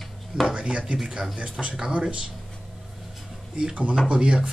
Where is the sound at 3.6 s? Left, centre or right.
Right.